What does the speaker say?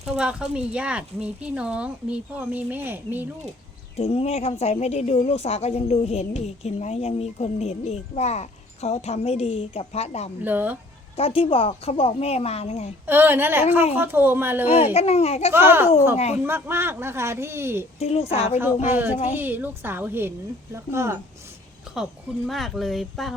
เพราะว่าเขามีญาติมีพี่น้อง มีพ่อมีแม่มีลูก ถึงแม่คำใสไม่ได้ดูลูกสาวก็ยังดูเห็นอีกเห็นไหมยังมีคนเห็นอีกว่าเขาทำไม่ดีกับพระดำ เหรอ ก็ที่บอกเขาบอกแม่มานะไง เออ นั่นแหละ ก็นั่นไง เขาโทรมาเลย เออก็นั่นไงก็เขาดูไง ขอบคุณมาก ๆ นะคะที่ ที่ลูกสาวไปดูให้ใช่ไหม ที่ลูกสาวเห็นแล้วก็ขอบคุณมากเลยป้า